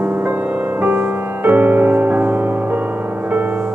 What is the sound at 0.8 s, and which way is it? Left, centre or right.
Music, right.